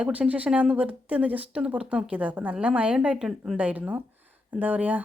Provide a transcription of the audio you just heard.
കുടിച്ചതിന് ശേഷം ഞാൻ ഒന്ന് വെറുതെ ഒന്ന് ജസ്റ്റ് ഒന്ന് പുറത്ത് നോക്കിയതാണ്. അപ്പോൾ നല്ല മഴ ഉണ്ടായിരുന്നു. എന്താ പറയുക,